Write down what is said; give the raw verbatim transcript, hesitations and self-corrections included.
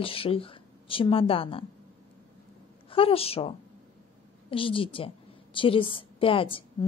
Больших чемодана. Хорошо. Ждите. Через пять.